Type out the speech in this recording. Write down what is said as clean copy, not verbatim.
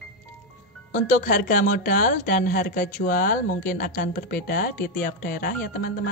Untuk harga modal dan harga jual mungkin akan berbeda di tiap daerah ya teman-teman.